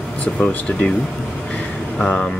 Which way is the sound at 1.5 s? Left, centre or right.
Left.